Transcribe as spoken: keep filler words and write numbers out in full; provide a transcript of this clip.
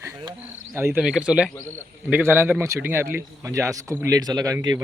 आता इथं मेकअप चालू आहे. मेकअप झाल्यानंतर मग शूटिंग आहे आपली. म्हणजे आज खूप लेट झालं, कारण की.